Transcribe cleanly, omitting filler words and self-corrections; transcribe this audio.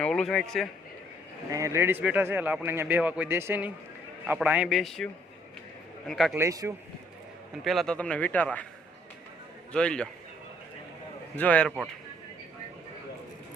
ઓલું શું કંઈક છે, અહીંયા લેડીઝ બેઠા છે, એટલે આપણે અહીંયા બેહવા કોઈ દેશે નહીં. આપણે અહીં બેસીશું અને કાંઈક લઈશું. અને પહેલાં તો તમને વિટારા જોઈ લો, જો એરપોર્ટ.